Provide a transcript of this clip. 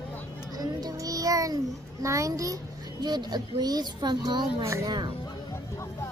And we are 90 degrees from home right now.